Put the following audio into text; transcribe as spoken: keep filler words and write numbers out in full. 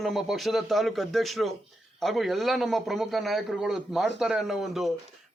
ನಮ್ಮ ಪಕ್ಷದ ತಾಲೂಕು ಅಧ್ಯಕ್ಷರು ಹಾಗೂ ಎಲ್ಲ ನಮ್ಮ ಪ್ರಮುಖ ನಾಯಕರುಗಳು ಮಾಡ್ತಾರೆ ಅನ್ನೋ ಒಂದು.